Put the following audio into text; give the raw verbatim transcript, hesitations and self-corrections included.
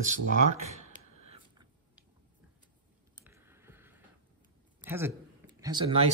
This lock has a has a nice